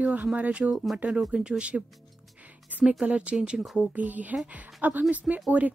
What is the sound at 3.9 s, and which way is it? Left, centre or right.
A woman's voice, centre.